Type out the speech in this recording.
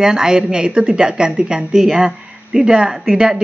Airnya itu tidak ganti-ganti ya, tidak.